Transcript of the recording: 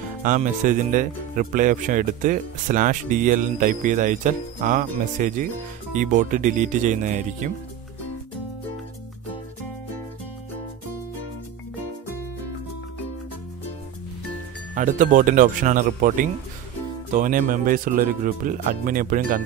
ആ മെസ്സേജിന്റെ reply option എടുത്ത് /DL type ചെയ്ത് അയച്ചാൽ ആ മെസ്സേജ് ഈ ബോട്ട് ഡിലീറ്റ് ചെയ്യുന്നതായിരിക്കും. അടുത്ത ബോട്ടിന്റെ ഓപ്ഷനാണ് റിപ്പോർട്ടിംഗ്. തോനെ മെമ്പേഴ്സ് ഉള്ളൊരു ഗ്രൂപ്പിൽ അഡ്മിൻ എപ്പോഴും.